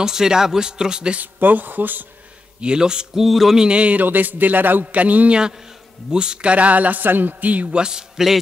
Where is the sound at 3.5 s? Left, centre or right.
Right.